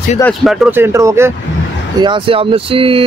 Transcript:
सीधा इस मेट्रो से इंटर होके यहाँ से आपने।